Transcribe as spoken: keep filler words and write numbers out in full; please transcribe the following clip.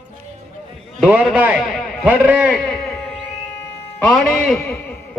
Do or die, third raid आणि.